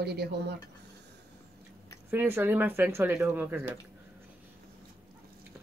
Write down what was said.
Holiday homework. Finish, only my French holiday homework is left.